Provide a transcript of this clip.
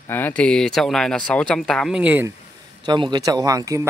Đấy, thì chậu này là 680.000 cho một cái chậu hoàng kim.